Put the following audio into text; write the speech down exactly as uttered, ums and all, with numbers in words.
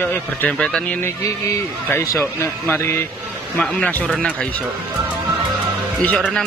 Ya berdempetan ini iki iki gak iso nek mari maem langsung renang gak iso. Iso renang.